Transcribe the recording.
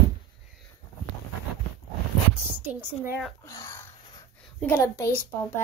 It stinks in there. We got a baseball bat.